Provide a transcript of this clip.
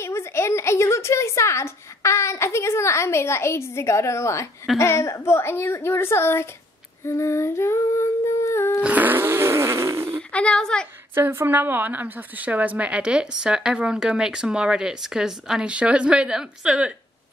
It was in, and you looked really sad, and I think it was one that I made like ages ago, I don't know why. But, and you were just sort of like, and I don't want the world. And I was like... So from now on, I'm just have to show Esme edits, so everyone go make some more edits, because I need to show Esme them so that...